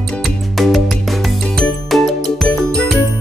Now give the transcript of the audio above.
(no speech)